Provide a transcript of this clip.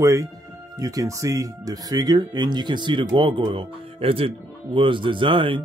Way you can see the figure and you can see the gargoyle as it was designed.